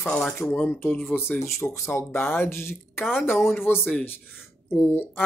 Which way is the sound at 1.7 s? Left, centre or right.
Left.